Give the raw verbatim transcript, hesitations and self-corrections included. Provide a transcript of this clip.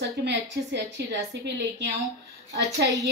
सके मैं अच्छी से अच्छी रेसिपी लेके आऊँ। अच्छा ये।